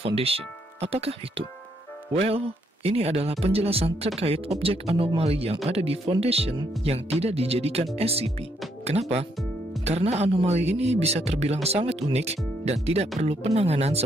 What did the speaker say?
Foundation. Apakah itu? Well, ini adalah penjelasan terkait objek anomali yang ada di Foundation yang tidak dijadikan SCP. Kenapa? Karena anomali ini bisa terbilang sangat unik dan tidak perlu penanganan.